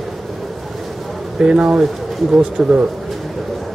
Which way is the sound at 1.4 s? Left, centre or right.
Right.